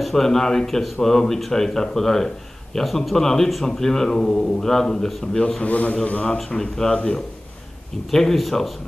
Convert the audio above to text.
Svoje navike, svoje običaje i tako dalje. Ja sam to na ličnom primjeru u gradu gde sam bio 8 godina gradonačelnik radio. Integrisao sam.